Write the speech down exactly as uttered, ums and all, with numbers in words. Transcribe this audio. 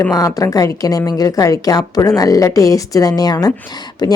മാത്രം കഴിക്കണമെങ്കിൽ കഴിക്കാം, അപ്പോഴും നല്ല ടേസ്റ്റ് തന്നെയാണ്. അപ്പം.